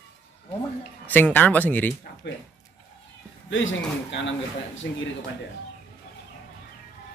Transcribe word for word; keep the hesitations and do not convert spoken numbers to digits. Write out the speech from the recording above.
Sing kanan apa sing kiri? Kabeh. Lha sing kanan ke sing kiri kependekan.